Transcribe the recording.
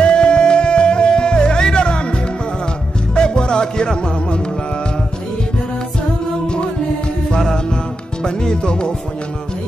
Hayidara min ma e bɔra kira Mamadu la. Farana bani tɔgɔ fɔ ɲɛna.